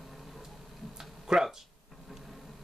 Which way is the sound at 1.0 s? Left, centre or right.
Centre.